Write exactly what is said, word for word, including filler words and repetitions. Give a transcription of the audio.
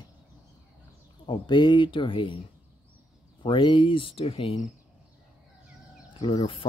Obey to Him, praise to Him, glorify.